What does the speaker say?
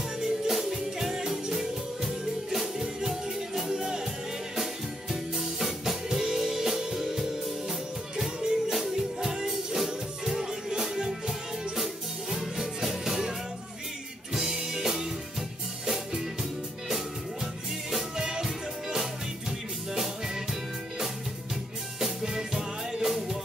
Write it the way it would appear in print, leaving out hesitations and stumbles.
Gonna find the one.